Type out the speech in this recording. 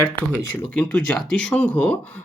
ব্যর্থ হয়েছিল। কিন্তু জাতিসংঘ